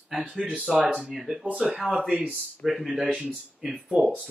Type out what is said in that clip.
And who decides in the end? And also, how are these recommendations enforced?